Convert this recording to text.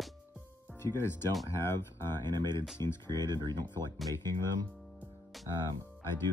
If you guys don't have animated scenes created or you don't feel like making them, I do